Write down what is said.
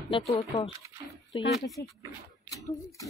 ले तू तो ये।